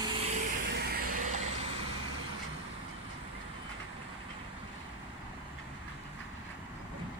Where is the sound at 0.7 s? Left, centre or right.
Right.